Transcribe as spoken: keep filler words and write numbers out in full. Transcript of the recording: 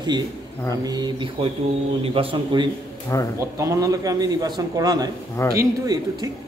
আমি বিষয়টো নিৰ্বাচন কৰিম। হয়। বৰ্তমানলৈকে আমি নিৰ্বাচন কৰা নাই, হয়। কিন্তু এইটো ঠিক।